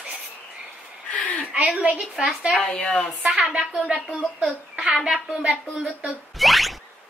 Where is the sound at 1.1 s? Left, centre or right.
Left.